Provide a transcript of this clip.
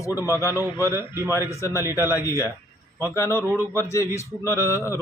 ફૂટ મકાનો ઉપર ડિમાર્કેશનના લીટા લાગી ગયા. મકાનો રોડ ઉપર જે 20 ફૂટનો.